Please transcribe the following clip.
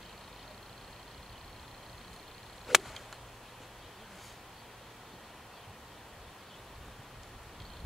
(no speech)